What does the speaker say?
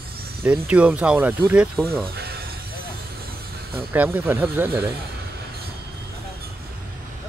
Đến trưa hôm sau là trút hết xuống rồi. Nó kém cái phần hấp dẫn ở đấy.